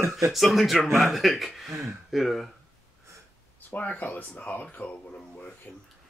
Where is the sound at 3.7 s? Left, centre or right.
Left.